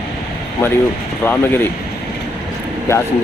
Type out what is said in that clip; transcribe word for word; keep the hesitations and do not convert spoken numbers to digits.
మరియు రామగిరి ప్యాసింజర్.